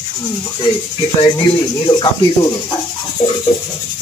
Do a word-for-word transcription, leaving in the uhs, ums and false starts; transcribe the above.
Hmm, okey, kita nili ngilu kapi dulu.